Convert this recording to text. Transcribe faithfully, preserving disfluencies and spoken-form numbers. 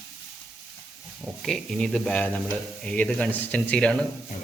Okay, ഇനി ഇത് നമ്മൾ ഏത് കൺസിസ്റ്റൻസിയിലാണ്.